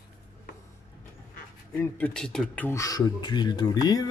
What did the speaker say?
Une petite touche d'huile d'olive.